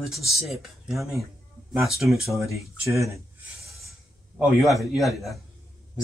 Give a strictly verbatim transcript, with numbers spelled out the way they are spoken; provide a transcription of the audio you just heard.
Little sip, you know what I mean? My stomach's already churning. Oh, you have it, you had it then.